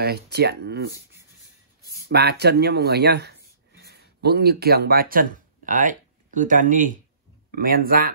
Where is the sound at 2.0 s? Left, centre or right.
Right.